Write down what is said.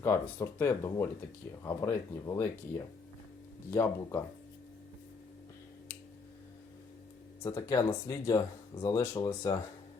Цікаві сорти, доволі такі габаритні, великі є яблука. Це таке насліддя залишилося.